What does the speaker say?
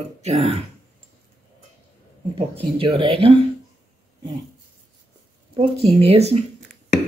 Colocar um pouquinho de orégano. Um pouquinho mesmo.